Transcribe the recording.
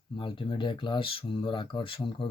Multimedia class সুন্দর আকর্ষণ।